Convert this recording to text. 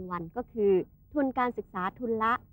วัลก็คือ ทุนการศึกษาทุนละ